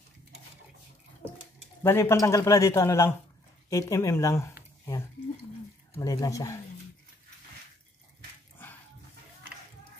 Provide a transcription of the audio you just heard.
Bali, pantanggal pala dito, ano lang, 8 mm lang. Ayan. Maliit lang siya.